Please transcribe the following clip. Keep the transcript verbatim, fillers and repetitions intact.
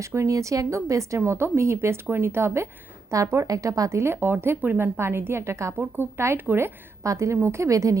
করে নিয়েছি, একদম পেস্টের মতো মিহি পেস্ট করে নিতে হবে। তারপর একটা পাতিলে অর্ধেক পরিমাণ পানি দিয়ে একটা কাপড় খুব টাইট করে পাতিলের মুখে বেঁধে।